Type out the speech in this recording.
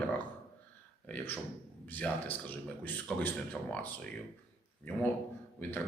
Якщо взяти, скажімо, якусь корисну інформацію, в ньому в інтернеті.